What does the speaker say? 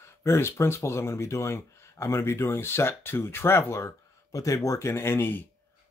Various principles I'm going to be doing set to Traveler, but they work in any